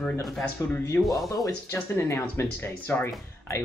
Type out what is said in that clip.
For another fast food review, although it's just an announcement today. Sorry, I